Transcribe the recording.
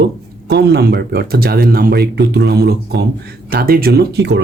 কম number পেয়ে, অর্থাৎ যাদের নাম্বার একটু তুলনামূলক কম, তাদের জন্য কী করণীয়?